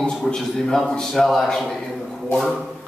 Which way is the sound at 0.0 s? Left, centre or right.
Centre.